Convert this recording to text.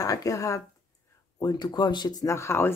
Tag gehabt und du kommst jetzt nach Hause.